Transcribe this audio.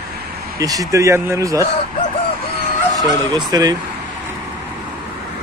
Yeşillikleri yiyenlerimiz var. Şöyle göstereyim.